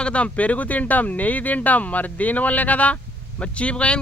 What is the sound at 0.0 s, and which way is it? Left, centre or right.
Speech, centre.